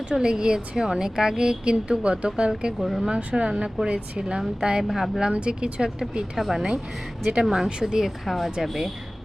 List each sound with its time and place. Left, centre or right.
0.1 s speech: right
2.7 s speech: centre
3.2 s speech: right
3.5 s speech: centre
4.9 s speech: centre
5.3 s speech: right
6.3 s speech: centre
8.2 s speech: centre